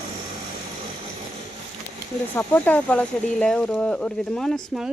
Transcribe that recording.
இந்த சப்போட்டா பழ செடியில் ஒரு விதமான ஸ்மெல்.